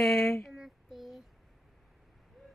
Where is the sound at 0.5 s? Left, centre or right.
Centre.